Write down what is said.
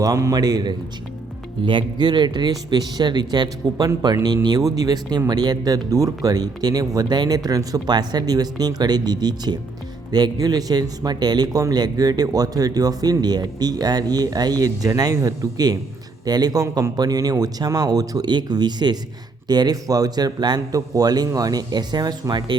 મળી રહ્યું છે. Regulatory special recharge coupon પરની 90 દિવસની મર્યાદા દૂર કરી તેને વધારીને 365 દિવસની કરી દીધી છે. રેગ્યુલેશન્સમાં Telecom Regulatory Authority of India, ટીઆરએઆઈએ જણાવ્યું હતું કે ટેલિકોમ કંપનીઓને ઓછામાં ઓછો એક વિશેષ tariff voucher plan તો કોલિંગ અને એસએમએસ માટે.